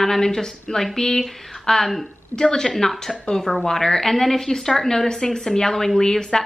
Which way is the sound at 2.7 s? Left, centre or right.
Centre.